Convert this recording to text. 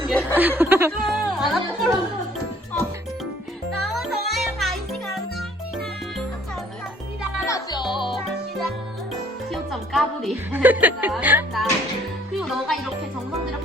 안 아픈 걸로. 너무 좋아요, 가희씨 감사합니다. 감사합니다. 감사합니다. 티오점 까불이. 감사합니다. 그리고 너가 이렇게 정성 들여.